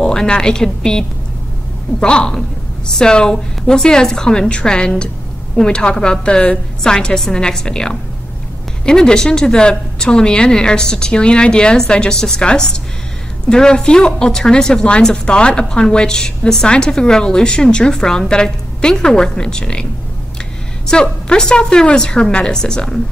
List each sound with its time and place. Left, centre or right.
0.0 s speech: centre